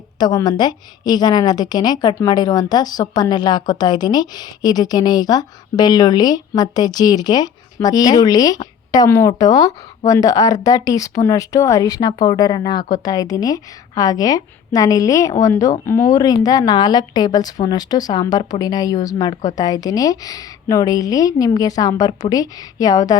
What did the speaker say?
ತೊಗೊಂಬಂದೆ. ಈಗ ನಾನು ಅದಕ್ಕೇ ಕಟ್ ಮಾಡಿರುವಂಥ ಸೊಪ್ಪನ್ನೆಲ್ಲ ಹಾಕೋತಾ ಇದ್ದೀನಿ. ಇದಕ್ಕೇ ಈಗ ಬೆಳ್ಳುಳ್ಳಿ ಮತ್ತು ಜೀರಿಗೆ ಮತ್ತು ಈರುಳ್ಳಿ, ಟೊಮೊಟೊ, ಒಂದು ಅರ್ಧ ಟೀ ಸ್ಪೂನಷ್ಟು ಅರಿಶಿನ ಪೌಡರನ್ನು ಹಾಕೋತಾ ಇದ್ದೀನಿ. ಹಾಗೆ ನಾನಿಲ್ಲಿ ಒಂದು 3ರಿಂದ 4 ಟೇಬಲ್ ಸ್ಪೂನಷ್ಟು ಸಾಂಬಾರು ಪುಡಿನ ಯೂಸ್ ಮಾಡ್ಕೋತಾ ಇದ್ದೀನಿ. ನೋಡಿ, ಇಲ್ಲಿ ನಿಮಗೆ ಸಾಂಬಾರು ಪುಡಿ ಯಾವುದಾದ್ರು.